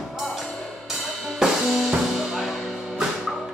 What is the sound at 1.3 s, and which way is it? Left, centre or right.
Music, centre.